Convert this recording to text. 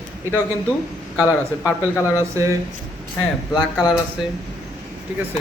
এটাও কিন্তু কালার আছে, পার্পেল কালার আছে, হ্যাঁ, ব্ল্যাক কালার আছে, ঠিক আছে।